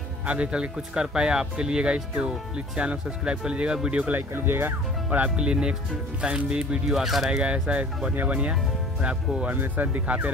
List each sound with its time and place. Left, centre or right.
0.3 s speech: right
4.1 s speech: right
5.4 s speech: centre
7.2 s speech: centre
9.6 s speech: right